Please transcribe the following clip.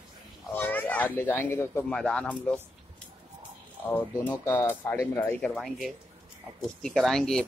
और आज ले जाएंगे दोस्तों मैदान हम लोग और दोनों का अखाड़े में लड़ाई करवाएंगे और कुश्ती कराएंगे।